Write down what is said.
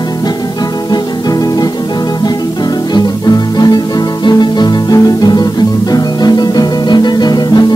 (no speech)